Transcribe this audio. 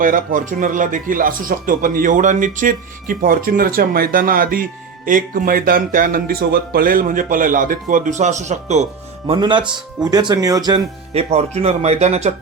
पैरा फॉर्च्युनरला देखील असू शकतो, पण एवढा निश्चित की फॉर्च्युनरच्या मैदानाआधी एक मैदान त्या नंदीसोबत पळेल म्हणजे पळेल, आदित किंवा दुसरा असू शकतो. म्हणूनच उद्याचं नियोजन हे फॉर्च्युनर मैदानाच्या.